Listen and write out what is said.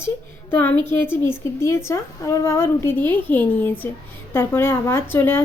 তো আমি খেয়েছি বিস্কিট দিয়ে চা, আর ওর বাবা রুটি দিয়েই খেয়ে নিয়েছে। তারপরে আবার চলে।